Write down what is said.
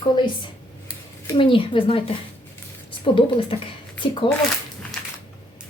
Колись. І мені, ви знаєте, сподобалось так цікаво.